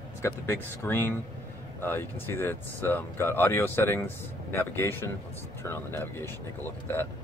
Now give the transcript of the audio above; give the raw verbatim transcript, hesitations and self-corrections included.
It's got the big screen. Uh, you can see that it's um, got audio settings, navigation. Let's turn on the navigation, take a look at that.